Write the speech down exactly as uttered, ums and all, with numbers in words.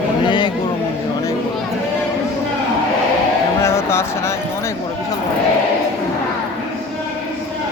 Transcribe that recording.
অনেক বড় মন্দির, অনেক বড়। ক্যামেরা হয়তো আসছে না, অনেক বড়, বিশাল বড়।